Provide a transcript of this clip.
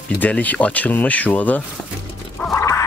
Bir delik açılmış yuvada.